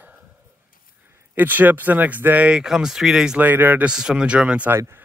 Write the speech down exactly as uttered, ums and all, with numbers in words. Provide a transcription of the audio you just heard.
It ships the next day, comes three days later. This is from the German side.